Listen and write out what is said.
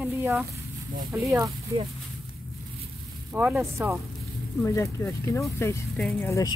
Ali, ó. Ali, ó. Ali, ó. Olha só. Mas aqui eu acho que não sei se tem.